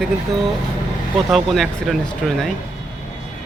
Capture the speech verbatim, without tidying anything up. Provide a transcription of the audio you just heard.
কিন্তু কোথাও কোনো অ্যাক্সিডেন্ট হিস্টোরি নাই।